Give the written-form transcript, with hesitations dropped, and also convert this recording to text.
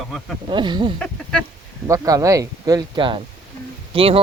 બકા નહીં ગલકાન ઘી.